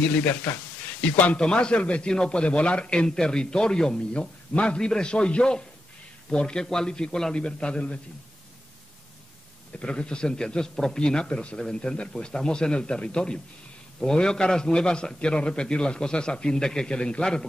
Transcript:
Mi libertad. Y cuanto más el vecino puede volar en territorio mío, más libre soy yo, porque cualifico la libertad del vecino. Espero que esto se entienda. Esto es propina, pero se debe entender, porque estamos en el territorio. Como veo caras nuevas, quiero repetir las cosas a fin de que queden claras.